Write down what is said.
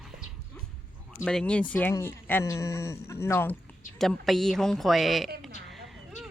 บ่ได้ยินเสียงอัน น้องจำปีของข่อย